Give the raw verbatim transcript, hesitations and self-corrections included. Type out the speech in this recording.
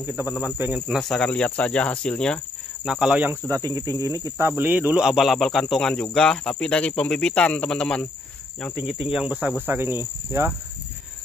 Mungkin teman-teman pengen penasaran lihat saja hasilnya. Nah, kalau yang sudah tinggi-tinggi ini kita beli dulu abal-abal kantongan juga, tapi dari pembibitan teman-teman. Yang tinggi-tinggi, yang besar-besar ini ya.